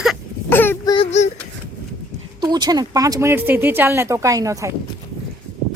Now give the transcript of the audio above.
તું છે ને 5 મિનિટ સીધી ચાલ ને તો કાંઈ ન થાય.